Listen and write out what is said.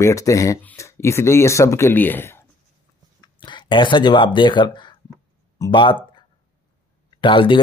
बैठते हैं, इसलिए ये सबके लिए है। ऐसा जवाब देकर बात टाल दी।